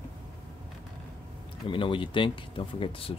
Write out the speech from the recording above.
Let me know what you think. Don't forget to subscribe.